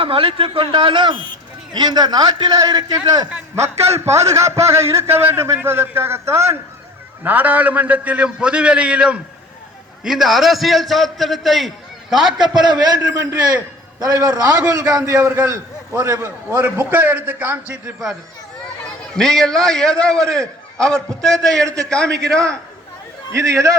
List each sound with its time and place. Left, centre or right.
0.2 s speech: right
1.7 s a man's voice: right
3.5 s a man's voice: right
7.3 s a man's voice: right; by 11.7 s centre
12.4 s a man's voice: right
19.1 s a man's voice: centre
21.6 s a man's voice: right
21.8 s a man's voice: centre
23.3 s a man's voice: right